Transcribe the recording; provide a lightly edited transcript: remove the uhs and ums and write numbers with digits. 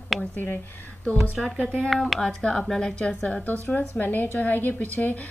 पहुंचती रहे। तो स्टार्ट करते हैं हम आज का अपना लेक्चर। तो स्टूडेंट्स, मैंने जो है ये पीछे